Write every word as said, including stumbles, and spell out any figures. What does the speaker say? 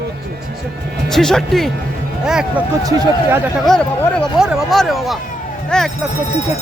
ছিষট্টি, এক লক্ষ ছিষট্টি হাজার টাকা। ওরে বাবা, ওরে বাবা, ওরে বাবা, ওরে বাবা, এক লক্ষ ছিষট্টি।